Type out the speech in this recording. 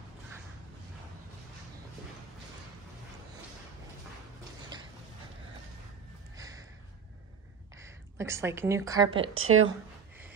Looks like new carpet too.